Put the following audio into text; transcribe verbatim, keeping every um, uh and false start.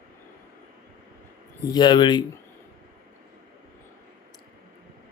यावेळी.